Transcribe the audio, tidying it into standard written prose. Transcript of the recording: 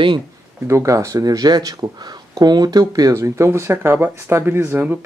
Tem do gasto energético com o teu peso. Então você acaba estabilizando o